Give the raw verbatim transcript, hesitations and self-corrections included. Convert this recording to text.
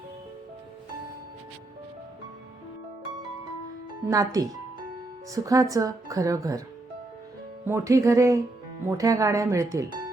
नाती सुखाचं खरं घर. मोठी घरे, मोठ्या गाड्या मिळतील.